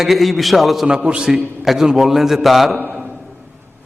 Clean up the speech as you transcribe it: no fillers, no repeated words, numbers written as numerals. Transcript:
আগে এই বিষয়ে আলোচনা করছি, একজন বললেন যে তার